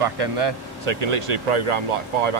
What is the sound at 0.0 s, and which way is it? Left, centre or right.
Speech, right.